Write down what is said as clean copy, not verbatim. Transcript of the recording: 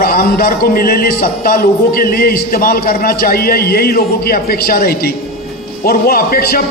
आमदार को मिलेली सत्ता लोगों के लिए इस्तेमाल करना चाहिए, यही लोगों की अपेक्षा रहती और वो अपेक्षा।